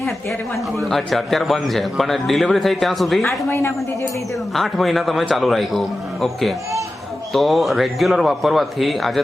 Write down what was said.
અત્યારે બંધ થઈ ગયું. અચ્છા, અત્યારે બંધ છે, પણ ડિલિવરી થઈ ત્યાં સુધી? 8 મહિના સુધી જે લીધું. 8 મહિના તમે ચાલુ રાખ્યું, ઓકે. તો રેગ્યુલર વાપરવાથી આજે.